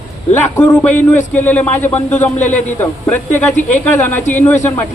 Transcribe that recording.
लाखो रुपये इन्व्हेस्ट केलेले माझे बंधू जमलेले आहेत इथं. प्रत्येकाची एका जणाची इन्व्हेस्टमेंट म्हटली.